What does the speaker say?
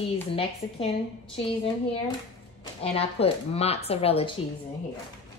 Mexican cheese in here, and I put mozzarella cheese in here.